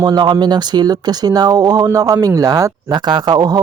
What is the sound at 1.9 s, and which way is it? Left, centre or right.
Speech, right.